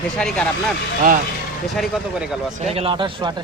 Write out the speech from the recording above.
খেসারি কার আপনার? হ্যাঁ। খেসারি কত করে গেল আজকে? গেল 2800।